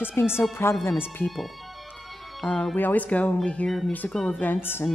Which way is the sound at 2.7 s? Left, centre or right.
Left.